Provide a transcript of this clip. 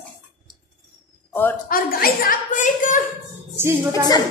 और गाइस आपको एक चीज बताना।